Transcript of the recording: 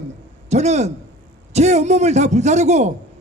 저는 제 온몸을 다 불사르고.